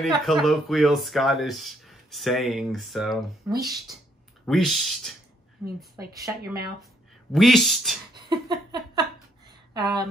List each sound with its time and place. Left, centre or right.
0.0 s speech: centre
3.5 s speech: centre
4.5 s speech: centre
7.3 s speech: centre
8.3 s a sound: centre
9.8 s speech: centre